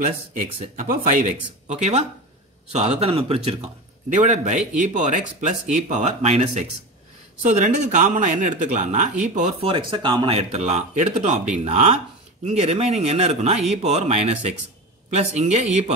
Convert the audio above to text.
Plus x, அப்போ 5x. ஓகேவா? So அதை தான் நம்ம பிரிச்சிருக்கோம். Divided by e power x plus e power minus x. So இது ரெண்டுக்கு காமனாக என்ன எடுத்துக்கலாம்னா e power 4x காமனாக எடுத்துடலாம். எடுத்துட்டோம் அப்படின்னா இங்கே ரிமைனிங் என்ன இருக்குன்னா e power minus x plus இங்கே இ.